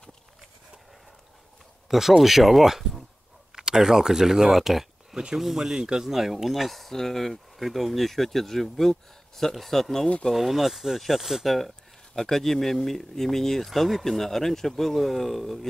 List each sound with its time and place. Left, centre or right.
1.9 s speech: centre
6.1 s speech: centre
10.3 s speech: centre
11.4 s speech: centre